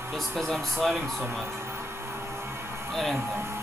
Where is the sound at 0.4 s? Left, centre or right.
Centre.